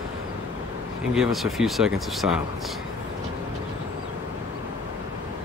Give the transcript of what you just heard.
And give us a few seconds of silence.